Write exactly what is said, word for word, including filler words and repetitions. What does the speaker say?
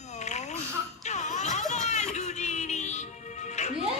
Oh, come on, Houdini. Yeah.